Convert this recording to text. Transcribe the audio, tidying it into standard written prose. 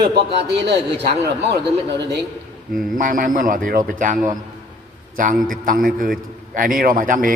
ปกติเลยคือช่างเราเมาเราเดินเราเดินเอง ไม่เหมือนว่าที่เราไปจ้างก่อน จ้างติดตั้งนี่คือไอ้นี่เรามาจำเอง